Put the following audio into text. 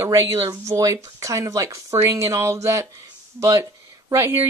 A regular VoIP, kind of like Fring and all of that. But right here